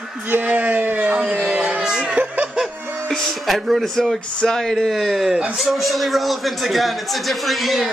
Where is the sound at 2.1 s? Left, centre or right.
Right.